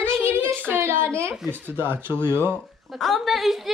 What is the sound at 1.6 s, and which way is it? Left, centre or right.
Speech, right.